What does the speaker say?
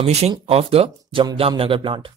Commissioning of the Jamnagar plant.